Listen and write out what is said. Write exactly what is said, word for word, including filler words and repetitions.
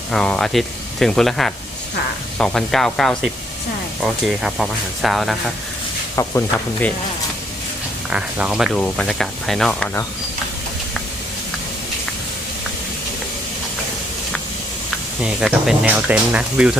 อ๋ออาทิตย์ถึงพฤหัส ค่ะ สองพันเก้าร้อยเก้าสิบ ใช่ โอเคครับพร้อมอาหารเช้านะครับ ขอบคุณครับคุณพี่ อ่ะ เราก็มาดูบรรยากาศภายนอกเอาเนาะ นี่ก็จะเป็นแนวเต็นท์นะวิว